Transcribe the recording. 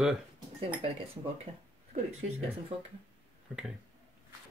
I think we better get some vodka. It's a good excuse to get some vodka. Okay.